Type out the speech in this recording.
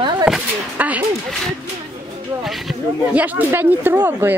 Я ж тебя не трогаю.